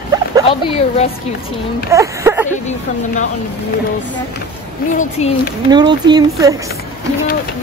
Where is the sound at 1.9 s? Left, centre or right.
Centre.